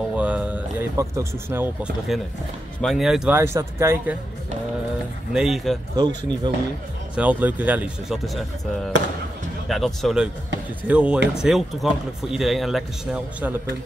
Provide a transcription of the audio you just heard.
Ja, je pakt het ook zo snel op als beginner. Dus het maakt niet uit waar je staat te kijken. 9, het hoogste niveau hier. Het zijn altijd leuke rallies, dus dat is echt, ja, dat is zo leuk. Het is heel toegankelijk voor iedereen en lekker snel, snelle punten.